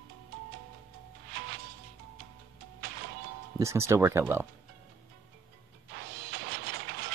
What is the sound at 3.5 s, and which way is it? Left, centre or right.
Speech, centre.